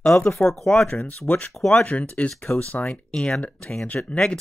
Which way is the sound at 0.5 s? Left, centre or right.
Centre.